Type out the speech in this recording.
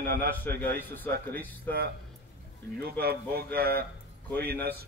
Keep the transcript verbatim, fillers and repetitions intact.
Našega Isusa Hrista, ljubav Boga koji nas